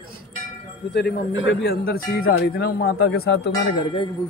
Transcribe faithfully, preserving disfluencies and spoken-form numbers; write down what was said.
जो तेरी मम्मी के भी अंदर चीज आ रही थी ना, वो माता के साथ तुम्हारे घर का एक।